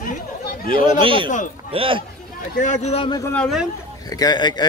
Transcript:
Dios mío. ¿Eh? Hay que ayudarme con la venta. Es que